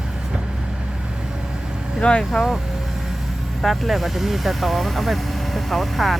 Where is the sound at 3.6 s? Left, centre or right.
Centre.